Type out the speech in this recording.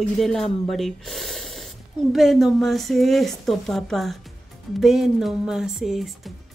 Y del hambre. Ve nomás esto, papá. Ve nomás esto.